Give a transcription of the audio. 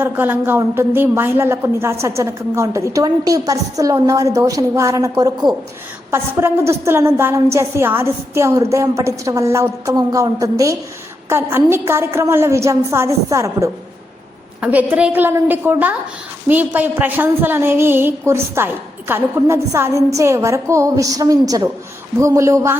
గందరగోళంగా ఉంటుంది. మహిళలకు నిరాశాజనకంగా ఉంటుంది. ఇటువంటి పరిస్థితుల్లో ఉన్నవారి దోష నివారణ కొరకు పసుపు రంగు దుస్తులను దానం చేసి ఆదిత్య హృదయం పఠించడం వల్ల ఉత్తమంగా ఉంటుంది. అన్ని కార్యక్రమాల్లో విజయం సాధిస్తారు. అప్పుడు వ్యతిరేకుల నుండి కూడా మీపై ప్రశంసలు అనేవి కురుస్తాయి. అనుకున్నది సాధించే వరకు విశ్రమించరు. భూములు,